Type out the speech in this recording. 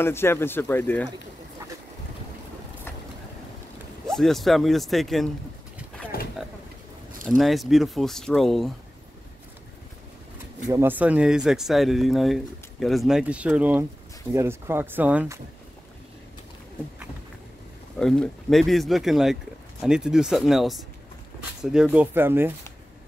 The championship right there. So yes, family, just taking a nice, beautiful stroll. You got my son here, he's excited, you know, he got his Nike shirt on, he got his Crocs on. Or maybe he's looking like, I need to do something else. So there we go, family.